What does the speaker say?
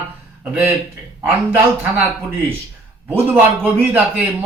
Red Andal থানার police. বুধবার গভীর রাতে।